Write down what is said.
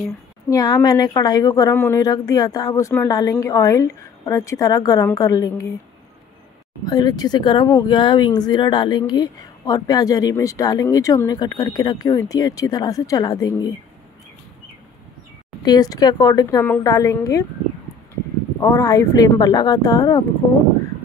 यहाँ मैंने कढ़ाई को गर्म होने रख दिया था। अब उसमें डालेंगे ऑयल और अच्छी तरह गर्म कर लेंगे। ऑयल अच्छे से गर्म हो गया है। अब हींग ज़ीरा डालेंगे और प्याज हरी मिर्च डालेंगे जो हमने कट करके रखी हुई थी। अच्छी तरह से चला देंगे। टेस्ट के अकॉर्डिंग नमक डालेंगे और हाई फ्लेम पर लगातार हमको।